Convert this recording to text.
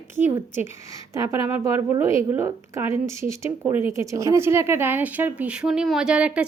কি হচ্ছে। তারপর আমার বর বললো এগুলো কারেন্ট সিস্টেম করে রেখেছে। এখানে ছিল একটা ডাইনোসর, ভীষণই মজার একটা।